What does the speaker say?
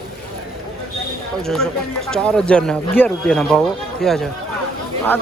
જોઈ શકો, 4011 રૂપિયાના ભાવો થયા છે. આ.